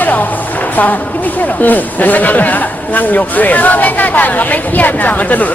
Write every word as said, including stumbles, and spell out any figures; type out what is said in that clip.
ไม่เครียดหรอ นั่งยกเวท เออไม่ได้แต่ก็ไม่เครียดนะ มันจะหลุด